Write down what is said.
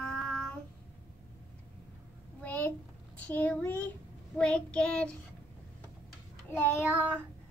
With Chewie, Wicket, Leia.